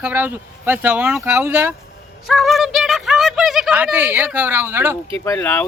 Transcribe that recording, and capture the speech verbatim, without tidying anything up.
ખવડાવું છું, પણ સવાણું ખાવું છે? સવાણું પેડા ખાવા જ પડશે. હા, તે એ ખવડાવું, હેડો. ઉકી પર લાવ.